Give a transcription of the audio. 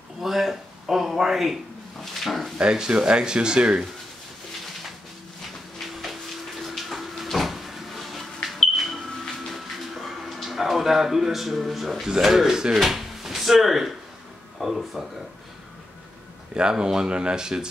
What? All right. Ask your Siri. How would I do that shit with this? Just ask Siri. Siri. Hold the fuck up. Yeah, I've been wondering that shit.